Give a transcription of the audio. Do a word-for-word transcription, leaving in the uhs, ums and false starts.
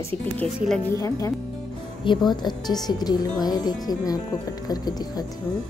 Recipe कैसी लगी है। ये बहुत अच्छे से ग्रिल हुआ है। देखिए मैं आपको कट करके दिखाती हूँ।